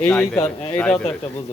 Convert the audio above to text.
এটাও তো একটা বুঝ।